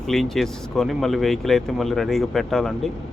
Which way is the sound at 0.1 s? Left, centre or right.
Centre.